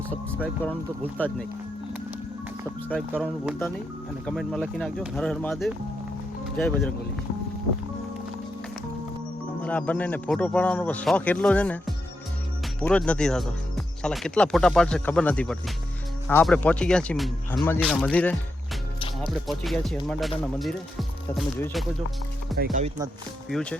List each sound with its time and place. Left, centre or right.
1.2 s speech: centre
2.9 s speech: centre
9.6 s speech: centre
22.5 s speech: right
23.5 s speech: centre